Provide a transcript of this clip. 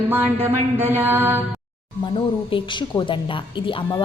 బ్రహ్మాండమండల. మనోరూపేక్షు కోదండ. ఇది అమ్మవారి.